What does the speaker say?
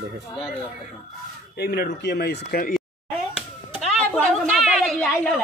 एक मिनट रुकिए, मैं इस।